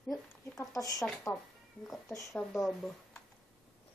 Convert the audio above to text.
You got to shut up. You got to shut up.